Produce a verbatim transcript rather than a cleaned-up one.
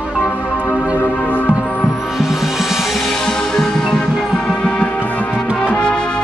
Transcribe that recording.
(no speech)